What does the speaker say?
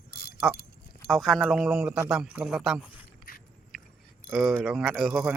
เอาคันนะลงต่ำๆลงต่ำๆเออแล้วงัดเออค่อยๆ